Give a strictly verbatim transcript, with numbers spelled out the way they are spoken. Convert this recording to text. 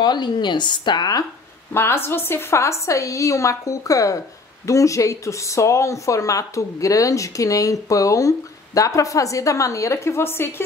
Bolinhas, tá? Mas você faça aí uma cuca de um jeito só, um formato grande que nem pão. Dá pra fazer da maneira que você quiser.